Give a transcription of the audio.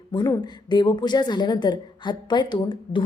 म्हणून देवपूजा झाल्यानंतर हातपाय तोंड धुवून.